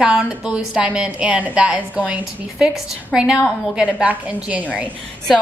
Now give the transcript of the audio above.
Found the loose diamond, and that is going to be fixed right now, and we'll get it back in January. So